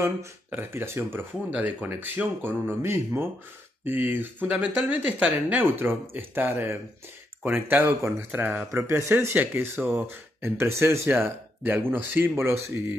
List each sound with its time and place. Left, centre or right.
0.5 s speech: right
1.5 s speech: centre
8.8 s speech: right